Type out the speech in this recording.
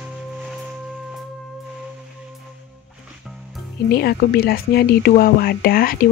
Ini aku bilasnya di dua wadah. Di